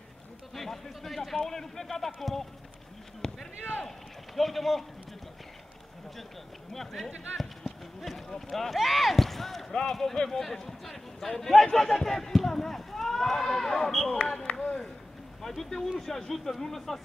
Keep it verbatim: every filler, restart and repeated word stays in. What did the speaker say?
Bate stânga, Paule, nu pleca de acolo. Termină! Ia uite, mă! Rămâi acolo. Da. Bravo, băi, mă! Hai, du-te, pula mea! Bravo, bravo! Mai du-te unul și ajută-l, nu lăsa.